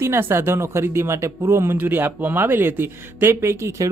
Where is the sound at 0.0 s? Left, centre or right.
Right.